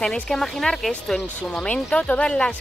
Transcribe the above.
Tenéis que imaginar que esto en su momento, todas las